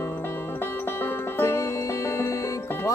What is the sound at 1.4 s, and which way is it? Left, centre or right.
Music, left.